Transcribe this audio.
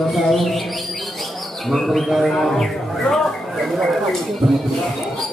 Memberikan.